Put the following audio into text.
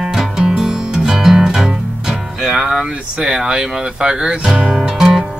Yeah, I'm just saying, all you motherfuckers.